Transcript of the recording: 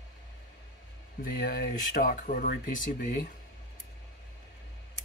via a stock rotary PCB.